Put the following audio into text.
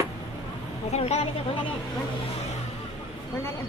ऐसा उल्टा डाले, कौन डाले, कौन डाले?